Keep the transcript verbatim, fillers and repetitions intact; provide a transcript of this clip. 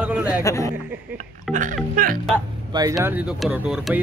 کولوں لے کے۔ بھائی جان، جدوں گھروں ٹر پئی۔